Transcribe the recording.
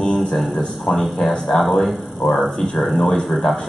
And this 20 cast alloy or feature a noise reduction.